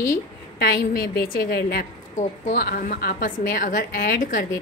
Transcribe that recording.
Time में बेचे गए लैब कोक को हम आपस में अगर ऐड कर देते।